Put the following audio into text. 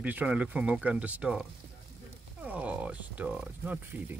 He's trying to look for milk under Star. Oh, Star, it's not feeding.